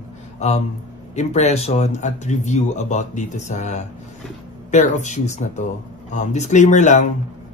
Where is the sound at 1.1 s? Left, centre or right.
Left.